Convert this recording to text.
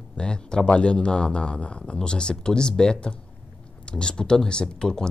Né, trabalhando nos receptores beta, disputando o receptor com a